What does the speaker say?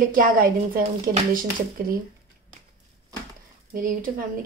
क्या गाइडेंस है उनके रिलेशनशिप के लिए? मेरे यूट्यूब फैमिली।